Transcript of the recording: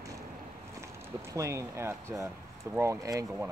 the plane at the wrong angle when